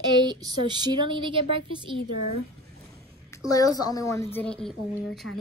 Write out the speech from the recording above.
Ate, so she don't need to get breakfast either. Layla's the only one that didn't eat when we were trying to.